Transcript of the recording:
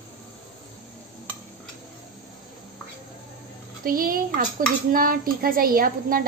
तो ये आपको जितना तीखा चाहिए आप उतना।